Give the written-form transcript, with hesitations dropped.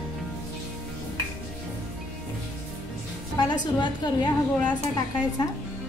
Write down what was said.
कापायला सुरुवात करूया. हा गोळा असा टाकायचा.